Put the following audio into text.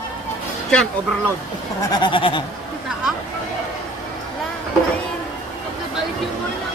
Tiyan, overload. Kita ah. Pagkabalik yung muna.